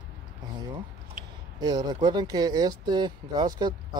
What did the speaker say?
Ahí va. Recuerden que este gasket